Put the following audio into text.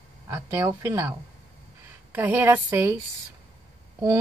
Até o final. Carreira 6, 1.